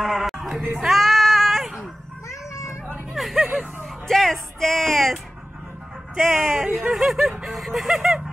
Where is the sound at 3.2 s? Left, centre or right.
Centre.